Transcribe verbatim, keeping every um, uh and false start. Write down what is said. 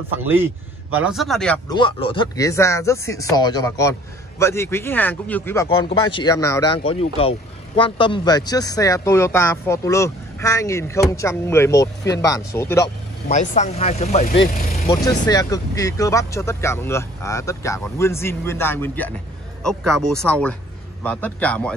Phẳng ly và nó rất là đẹp đúng không ạ? Nội thất ghế da rất xịn sò cho bà con. Vậy thì quý khách hàng cũng như quý bà con, có ba chị em nào đang có nhu cầu quan tâm về chiếc xe Toyota Fortuner hai nghìn không trăm mười một phiên bản số tự động, máy xăng hai chấm bảy V, một chiếc xe cực kỳ cơ bắp cho tất cả mọi người. À, tất cả còn nguyên zin, nguyên đai, nguyên kiện này, ốc cabo sau này và tất cả mọi.